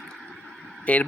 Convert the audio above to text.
এর।